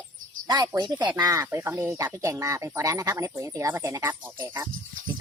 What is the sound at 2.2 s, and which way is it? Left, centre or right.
Speech, right.